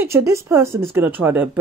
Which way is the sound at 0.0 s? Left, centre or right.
Centre.